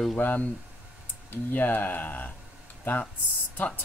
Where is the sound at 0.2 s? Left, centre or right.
Left.